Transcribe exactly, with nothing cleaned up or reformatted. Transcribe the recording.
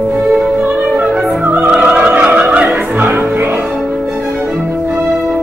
Quest'altro.